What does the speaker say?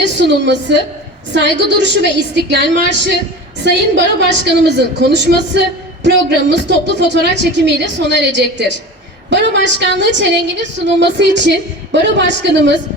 Sunulması, saygı duruşu ve İstiklal Marşı, Sayın Baro Başkanımızın konuşması, programımız toplu fotoğraf çekimiyle sona erecektir. Baro Başkanlığı çelenginin sunulması için Baro Başkanımız